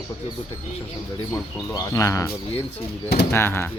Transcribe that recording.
ಪ್ರತಿಯೊಂದು technicians ready ಮಾಡಿಕೊಂಡು ಏನು ಸೀನ್ ಇದೆ. ಹಾಂ ಹಾಂ.